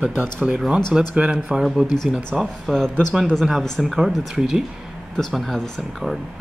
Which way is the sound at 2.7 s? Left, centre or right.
Centre.